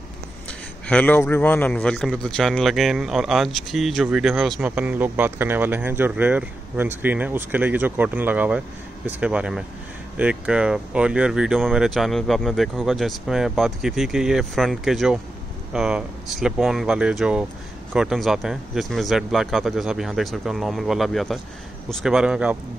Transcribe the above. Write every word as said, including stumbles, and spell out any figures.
Hello everyone and welcome to the channel again. और आज की जो वीडियो है उसमें अपन लोग बात करने वाले हैं जो रेयर विंडस्क्रीन है उसके लिए ये जो कर्टन लगा हुआ है इसके बारे में। एक अर्लियर वीडियो में मेरे चैनल पे आपने देखा होगा जिसमें बात की थी कि ये फ्रंट के जो स्लिप ऑन वाले जो कर्टन्स आते हैं जिसमें जेड ब्लैक आता है, जैसा आप यहाँ देख सकते हो, नॉर्मल वाला भी आता है, उसके बारे में आप।